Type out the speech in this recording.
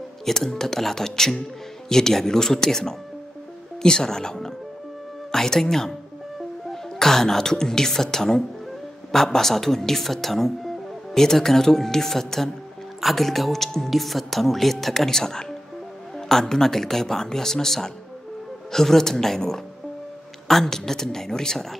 የጥንት ጠላታችን የዲያብሎስ ውጤት ነው። ይሰራል። አሁንም አይተኛም። ካህናቱ እንዲፈተኑ፣ ጳጳሳቱ እንዲፈተኑ፣ ቤተ ክህነቱ እንዲፈተን፣ አገልጋዮች እንዲፈተኑ ሌት ተቀን ይሰራል። አንዱን አገልጋይ በአንዱ ያስነሳል። ህብረት እንዳይኖር፣ አንድነት እንዳይኖር ይሰራል።